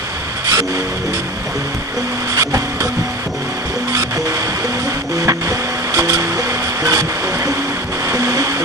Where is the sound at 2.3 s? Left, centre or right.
Right.